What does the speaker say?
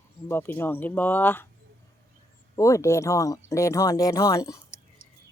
เห็นบ่พี่น้อง เห็นบ่ โอ้ย แดดฮ้อน แดดฮ้อน แดดฮ้อน